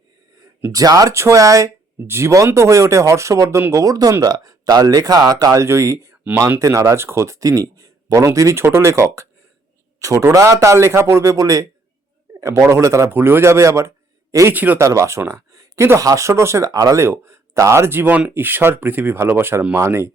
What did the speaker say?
যার ছোঁয়ায় জীবন্ত হয়ে ওঠে হর্ষবর্ধন গোবর্ধনরা, তার লেখা কালজয়ী মানতে নারাজ খোদ তিনি। বরং তিনি ছোট লেখক, ছোটরা তার লেখা পড়বে বলে বড় হলে তারা ভুলেও যাবে আবার। এই ছিল তার বাসনা। কিন্তু হাস্যরসের আড়ালেও তার জীবন ঈশ্বর পৃথিবী ভালোবাসার মানে।